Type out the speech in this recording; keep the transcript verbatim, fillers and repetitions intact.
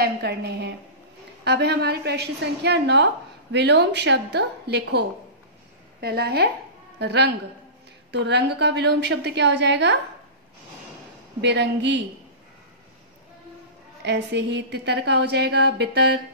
करने हैं। अब है हमारी प्रश्न संख्या नौ, विलोम शब्द लिखो। पहला है रंग, तो रंग का विलोम शब्द क्या हो जाएगा? बेरंगी। ऐसे ही तितर का हो जाएगा बितर।